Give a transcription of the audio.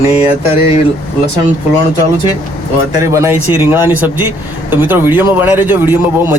અને અત્યારે લસણ ફૂલવાનું ચાલુ છે. તો અત્યારે બનાવી છે રીંગણાની સબ્જી. તો મિત્રો, વિડીયોમાં બનાવી રહેજો, વિડીયોમાં બહુ મજા.